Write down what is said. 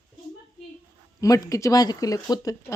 मटकीची भाजी केली.